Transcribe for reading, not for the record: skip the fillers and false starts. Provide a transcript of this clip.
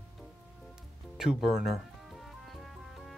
Two burner.